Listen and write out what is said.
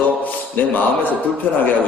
내 마음에서 불편하게 하고.